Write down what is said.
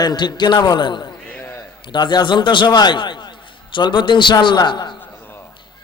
ঠিক কিনা বলেন? রাজি আছেন তো সবাই? চলবো তো ইনশাআল্লাহ।